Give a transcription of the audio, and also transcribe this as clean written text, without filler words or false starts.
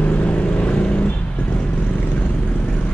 (no speech)